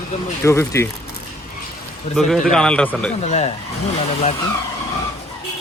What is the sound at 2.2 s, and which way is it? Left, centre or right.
Speech, centre.